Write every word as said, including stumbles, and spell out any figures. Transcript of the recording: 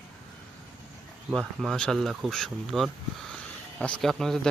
বাহ, মাশাআল্লাহ, খুব সুন্দর। আজকে আপনাদের।